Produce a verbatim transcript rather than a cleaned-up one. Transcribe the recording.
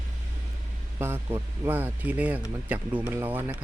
ปรากฏว่าที่แรกมันจับดูมันร้อนนะ